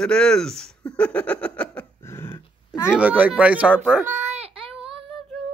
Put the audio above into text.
It is. Does he look like Bryce Harper? I wanna do.